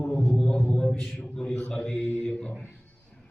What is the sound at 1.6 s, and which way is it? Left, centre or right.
Speech, left.